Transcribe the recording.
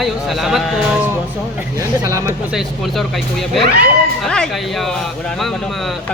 Salamat po. Sponsor. Yan, salamat po sa sponsor kay Kuya Ben at kay Ma'am Wala naman.